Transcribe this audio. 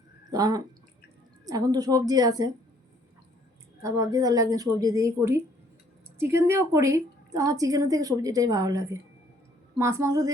তো এখন তো সবজি আছে, তা ভাবছি তাহলে একদিন সবজি দিয়েই করি। চিকেন দিয়েও করি, তো আমার চিকেনের থেকে সবজিটাই ভালো লাগে। মাছ মাংস দিয়ে।